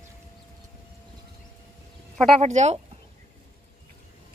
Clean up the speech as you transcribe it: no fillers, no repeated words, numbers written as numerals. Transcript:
फटाफट जाओ।